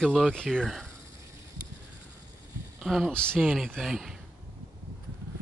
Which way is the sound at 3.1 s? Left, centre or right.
Centre.